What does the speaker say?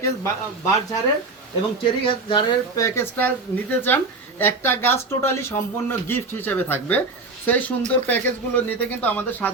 বাঁশঝাড়ের এবং চেরি গাছ ঝাড়ের প্যাকেজটা নিতে চান, একটা গাছ টোটালি সম্পূর্ণ গিফট হিসেবে থাকবে। সেই সুন্দর প্যাকেজগুলো নিতে কিন্তু আমাদের।